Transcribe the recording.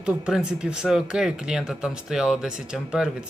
То, в принципі, все окей, у клієнта там стояло 10 ампер від.